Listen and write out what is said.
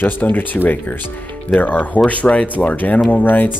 Just under 2 acres. There are horse rights, large animal rights.